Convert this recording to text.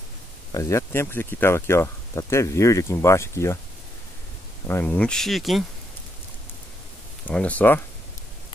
Fazia tempo que isso aqui tava aqui, ó. Tá até verde aqui embaixo aqui, ó. É muito chique, hein? Olha só.